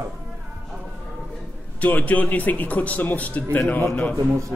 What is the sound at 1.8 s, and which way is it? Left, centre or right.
A man's voice, left.